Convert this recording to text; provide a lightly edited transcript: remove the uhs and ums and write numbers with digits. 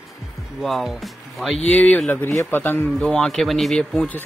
वाह भाई ये भी लग रही है पतंग, दो आंखें बनी हुई है, पूंछ।